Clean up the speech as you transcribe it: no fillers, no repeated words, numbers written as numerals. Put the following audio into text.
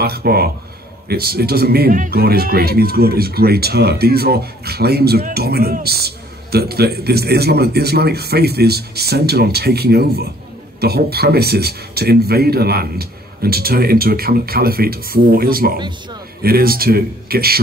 Akbar. It doesn't mean God is great, it means God is greater. These are claims of dominance. That this Islamic faith is centered on taking over. The whole premise is to invade a land and to turn it into a caliphate for Islam. It is to get